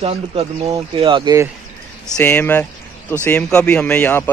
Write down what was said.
चंद कदमों के आगे सेम है, तो सेम का भी हमें यहाँ पर।